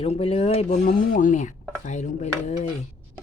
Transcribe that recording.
ลงไปเลยบนมะม่วงเนี่ย ใส่ลงไปเลย